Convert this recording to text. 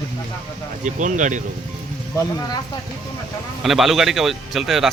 ये कौन गाड़ी रोक दी? बालू। माने बालू गाड़ी के चलते।